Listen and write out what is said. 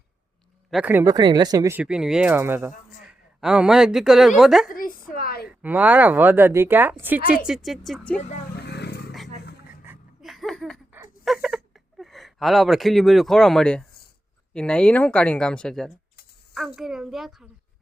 રખડી બખડી લસી બીસી પીને વે અમે તો. આમાં મને દીકરો લે બોધે. 30 વાળી. મારા વદા દીકા, છી છી છી છી છી છી. હાલો, આપણે ખીલી બીલી ખોળવા મળીએ. એને શું કાઢીને કામ છે અત્યારે? આમ કરીને આમ દેખાડે.